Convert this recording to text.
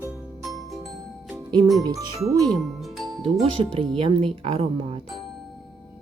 І ми відчуємо дуже приємний аромат.